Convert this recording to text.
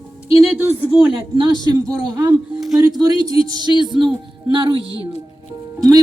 І не дозволять нашим ворогам перетворити вітчизну на руїну. Ми